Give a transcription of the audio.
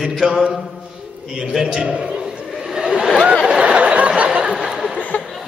VidCon. He invented.